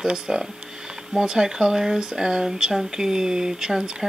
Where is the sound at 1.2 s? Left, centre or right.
Right.